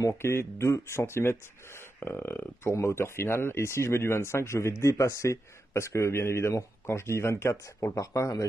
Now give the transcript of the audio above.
Manquer 2 cm pour ma hauteur finale. Et si je mets du 25, je vais dépasser, parce que bien évidemment, quand je dis 24 pour le parpaing,